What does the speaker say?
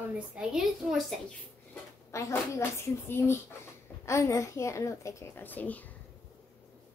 On this thing, it's more safe. I hope you guys can see me. Oh no, yeah, I don't think you're gonna see me.